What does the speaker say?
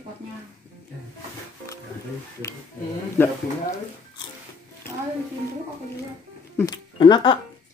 Potnya. Enak, ah.